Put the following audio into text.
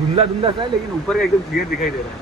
धुंधला धुंधला सा है, लेकिन ऊपर का एकदम क्लियर दिखाई दे रहा है।